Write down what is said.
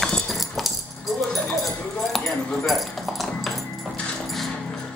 Who was that? That blue guy? Yeah, in the blue bag.